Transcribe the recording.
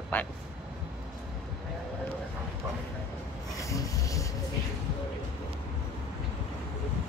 Bạn.